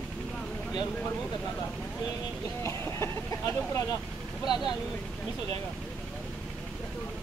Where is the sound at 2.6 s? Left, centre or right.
Left.